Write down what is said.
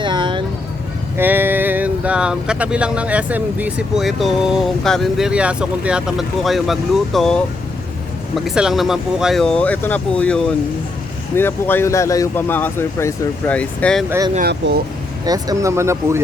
Yan. And katabi lang ng SMDC po itong karinderya. So kung tinatamad po kayo magluto, mag-isa lang naman po kayo, ito na po yun. Hindi na po kayo lalayo pa mga ka-surprise surprise. And ayan nga po, SM naman na po.